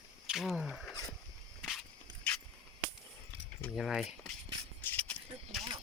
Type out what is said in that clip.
อ้อมีอะไร